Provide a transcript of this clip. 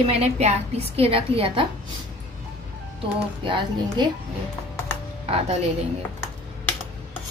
मैंने प्याज पीस के रख लिया था, तो प्याज लेंगे, आधा ले लेंगे।